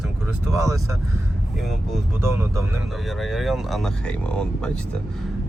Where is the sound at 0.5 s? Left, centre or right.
Centre.